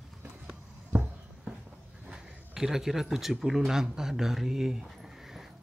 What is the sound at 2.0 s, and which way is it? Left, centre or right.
Speech, centre.